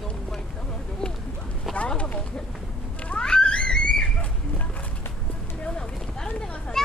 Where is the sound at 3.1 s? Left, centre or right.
Centre.